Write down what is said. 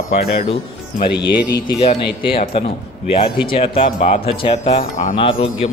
కాపాడాడు. మరి ఏ రీతిగానైతే అతను వ్యాధి చేత, బాధ చేత, అనారోగ్యం.